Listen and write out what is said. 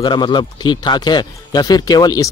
वगैरह मतलब ठीक ठाक है या फिर केवल।